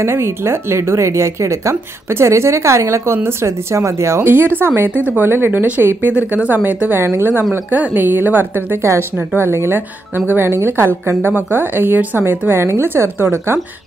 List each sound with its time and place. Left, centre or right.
0.0 s a woman's voice: right
8.8 s a woman's voice: right